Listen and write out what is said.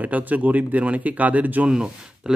এটা হচ্ছে গরিবদের, মানে কি কাদের জন্য, তাহলে।